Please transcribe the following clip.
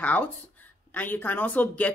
Out, and you can also get